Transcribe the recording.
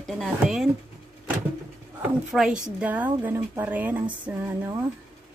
Ito natin. Ang price daw, ganun pa rin ang ano.